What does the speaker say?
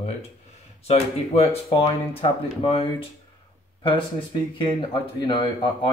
Mode. So it works fine in tablet mode. Personally speaking, I